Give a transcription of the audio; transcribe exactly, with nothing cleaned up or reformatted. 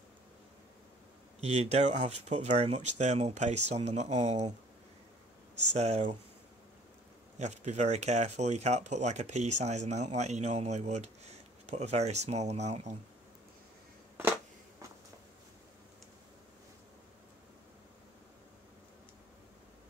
You don't have to put very much thermal paste on them at all, so you have to be very careful. You can't put like a pea size amount like you normally would. Put a very small amount on.